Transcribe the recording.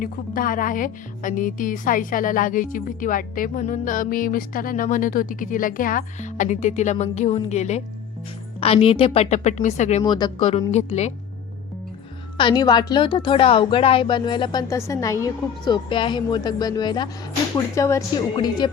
खूप धार आहे आणि ती साईशाला लागायची भीती वाटते, म्हणून मी मिस्टरांना म्हणत होती की तिला घ्या आणि ते तिला मग घेऊन गेले. आणि इथे पटापट मी सगळे मोदक करून घेतले. आणि वाटलं होतं थोडं अवघड आहे बनवायला, पण तसं नाही आहे, खूप सोपे आहे मोदक बनवायला. मी पुढच्या वर्षी उकडीचे.